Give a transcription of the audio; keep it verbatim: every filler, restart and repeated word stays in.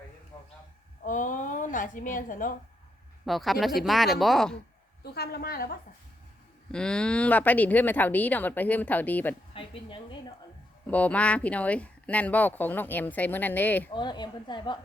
อ๋อหนาชิแม่นซะเนาะ บอกคำแล้วสิมาเด้อบ่ ตู้คำละมาแล้วบ่ซะ อืมว่าไปดินเฮือนมาเท่าดีเนาะบัดไปเฮือนมาเท่าดีบัด ใครเป็นหยังได้เนาะ บ่มาพี่น้องเอ้ยนั่นบ่ของน้องแอมใส่มื้อนั้นเด้ อ๋อน้องแอมเพิ่นใส่บ่